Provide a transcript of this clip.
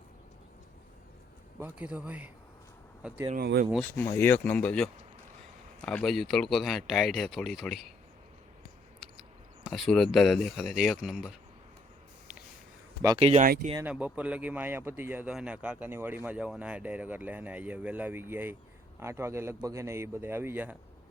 બાકી તો ભાઈ અત્યારમાં ભાઈ મોસમમાં એક નંબર. જો આ બાજુ તડકો થાય, ટાઈટ છે થોડી થોડી. આ સુરત દાદા દેખાતા, એક નંબર. બાકી જો અહીંથી એને બપોર લગીમાં અહીંયા પતી જાય તો એને કાકાની વાડીમાં જવાના હે ડાયરેક્ટ. એટલે એને અહીંયા વહેલા આવી ગયા, 8 વાગે લગભગ એને એ બધા આવી જાય.